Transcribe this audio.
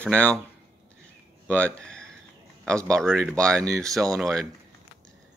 For now, but I was about ready to buy a new solenoid.